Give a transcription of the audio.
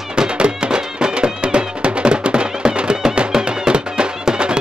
(no speech)